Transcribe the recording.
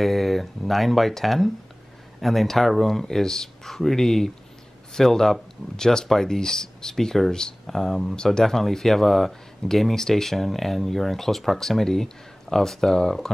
A 9 by 10, and the entire room is pretty filled up just by these speakers. So definitely if you have a gaming station and you're in close proximity of the